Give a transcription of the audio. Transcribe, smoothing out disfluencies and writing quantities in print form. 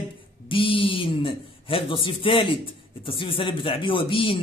Been. Have تصريف ثالث، التصريف الثالث بتاع be هو been.